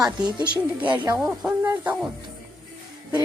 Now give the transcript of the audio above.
Şimdi gerçek korkanlar da oldu.